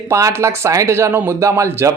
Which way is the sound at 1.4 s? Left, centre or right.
Right.